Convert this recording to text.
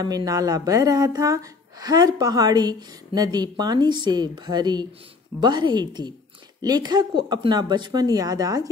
में नाला बह रहा था। हर पहाड़ी नदी पानी से भरी बह रही थी। लेखक को अपना बचपन याद आ।